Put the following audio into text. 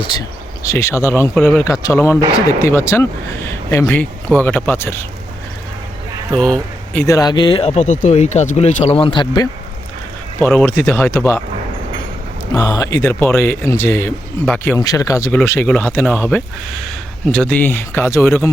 চলছে। সেই সাদা রং প্রলেপের কাজ চলমান রয়েছে, দেখতেই পাচ্ছেন এমভি কুয়াকাটা 5-এর। তো ঈদের আগে আপাতত এই কাজগুলোই চলমান থাকবে। পরবর্তীতে হয়তোবা ঈদের পরে যে বাকি অংশের কাজগুলো সেগুলো হাতে নেওয়া হবে। যদি কাজ ওই রকম।